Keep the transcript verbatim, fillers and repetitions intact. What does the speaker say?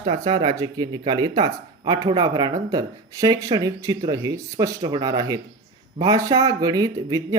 महाराष्ट्राचा राजकीय निकाल येताच आठवडाभरानंतर शैक्षणिक चित्र हे स्पष्ट होणार आहेत. भाषा, गणित, विज्ञान.